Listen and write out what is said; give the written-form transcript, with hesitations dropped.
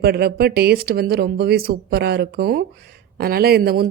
படுறப்ப taste வந்து ரொம்பவே சூப்பராக இருக்கும். அதனால் இந்த